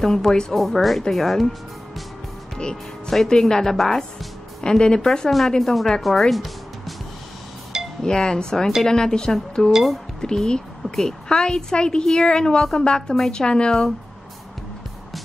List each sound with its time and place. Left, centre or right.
0.0 s a woman's voice: centre
2.5 s a woman's voice: centre
4.6 s a woman's voice: centre
8.0 s a woman's voice: centre